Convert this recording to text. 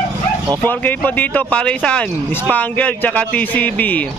O, 4K po dito, paresan, Spangle, tsaka TCB.